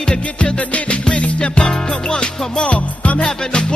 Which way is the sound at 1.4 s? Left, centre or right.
Left.